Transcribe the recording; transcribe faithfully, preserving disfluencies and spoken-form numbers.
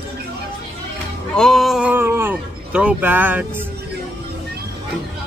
Oh, throwbacks.